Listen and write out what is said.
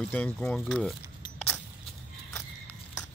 Everything's going good.